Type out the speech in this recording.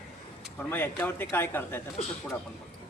पण मग याच्यावरती काय करता येतं ना, ते पुढे आपण बघतो.